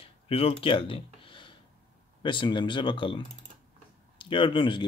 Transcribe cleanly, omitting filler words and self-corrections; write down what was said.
Result geldi. Resimlerimize bakalım. Gördüğünüz gibi.